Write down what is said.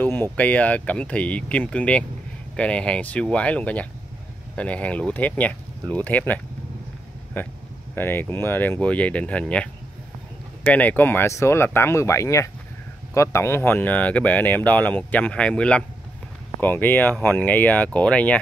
Một cây cẩm thị kim cương đen. Cây này hàng siêu quái luôn cả nhà. Cây này hàng lũ thép nha, lũ thép này. Cây này cũng đang vô dây định hình nha. Cây này có mã số là 87 nha. Có tổng hoành cái bệ này em đo là 125. Còn cái hoành ngay cổ đây nha.